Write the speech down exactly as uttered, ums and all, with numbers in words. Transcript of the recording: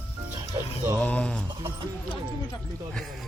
와.